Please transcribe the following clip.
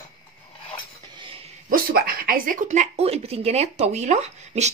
بصوا بقى، عايزاكم تنقوا البتنجانات طويلة مش.